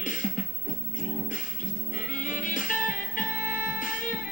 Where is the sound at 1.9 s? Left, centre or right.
Left.